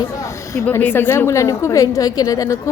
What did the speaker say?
आणि सगळ्या मुलांनी खूप एन्जॉय केलं, त्यांना खूप.